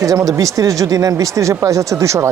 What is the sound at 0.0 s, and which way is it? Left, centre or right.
Speech, right.